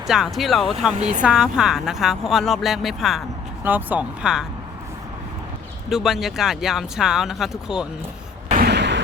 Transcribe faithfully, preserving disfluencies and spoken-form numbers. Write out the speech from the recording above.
จากที่เราทำวีซ่าผ่านนะคะ เพราะว่ารอบแรกไม่ผ่าน รอบสองผ่าน ดูบรรยากาศยามเช้านะคะทุกคน